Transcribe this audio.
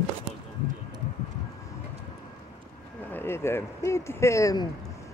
Hit him. Hit him.